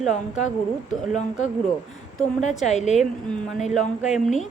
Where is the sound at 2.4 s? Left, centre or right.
Left.